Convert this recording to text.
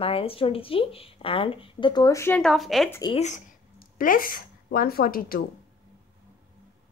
Minus 23 and the coefficient of h is plus 142.